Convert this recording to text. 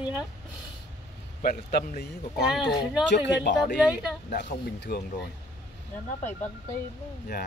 Hết. Vậy là tâm lý của con cô trước khi bỏ đi đã không bình thường rồi. Nó bị bệnh tim. Dạ.